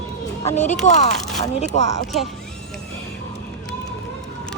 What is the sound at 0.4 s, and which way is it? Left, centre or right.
Speech, left.